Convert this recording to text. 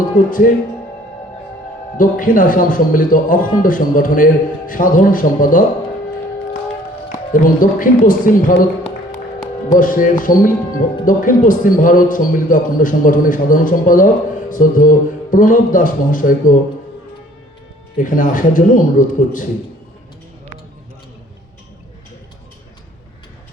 করছি দক্ষিণ আসাম সম্মিলিত অখণ্ড সংগঠনের সাধারণ সম্পাদক এবং দক্ষিণ পশ্চিম ভারতবর্ষের দক্ষিণ পশ্চিম ভারত সম্মিলিত অখণ্ড সংগঠনের সাধারণ সম্পাদক শ্রদ্ধেয় প্রণব দাস মহাশয়কে এখানে আসার জন্য অনুরোধ করছি।